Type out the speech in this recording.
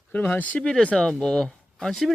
그러면 한 10일에서 뭐 한 10일.